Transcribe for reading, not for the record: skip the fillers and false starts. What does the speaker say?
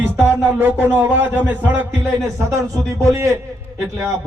વિસ્તારના લોકોનો અવાજ અમે સડકથી લઈને સદન સુધી બોલીએ એટલે આ.